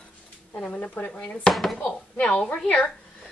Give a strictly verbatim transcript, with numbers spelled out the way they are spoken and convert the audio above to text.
And I'm gonna put it right inside my bowl. Now over here,